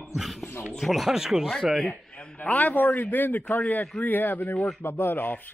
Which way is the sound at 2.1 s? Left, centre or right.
Left.